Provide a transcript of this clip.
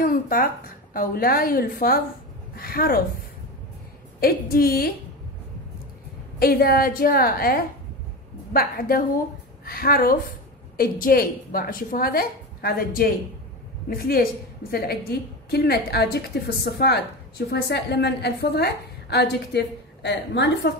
ينطق أو لا يلفظ حرف ال D إذا جاء بعده حرف ال J. شوفوا هذا ال J مثل إيش؟ مثل عندي كلمة adjective الصفات. شوف هسه لما ألفظها adjective ما لفظت.